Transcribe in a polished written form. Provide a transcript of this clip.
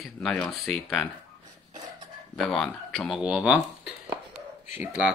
Nagyon szépen be van csomagolva, és itt